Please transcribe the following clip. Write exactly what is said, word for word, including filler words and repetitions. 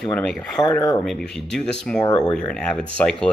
If you wanna make it harder, or maybe if you do this more, or you're an avid cyclist,